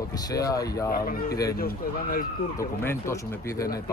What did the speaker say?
Lo que sea y ya me piden documentos o me piden el